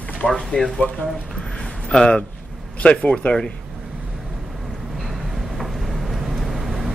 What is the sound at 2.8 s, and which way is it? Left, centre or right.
Speech, left.